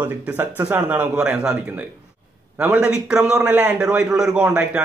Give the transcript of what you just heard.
Project success ആണെന്നാണ് നമുക്ക് പറയാൻ സാധിക്കുന്നത്. നമ്മളുടെ വിക്രം എന്ന് പറഞ്ഞ ലാൻഡറുമായിട്ടുള്ള ഒരു കോൺടാക്ട് ആണ്.